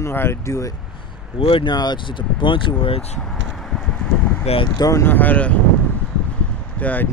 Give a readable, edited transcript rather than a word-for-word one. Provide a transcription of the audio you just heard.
Know how to do it. Word knowledge is just a bunch of words that I don't know how to, that I